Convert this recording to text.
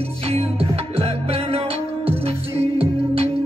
You like.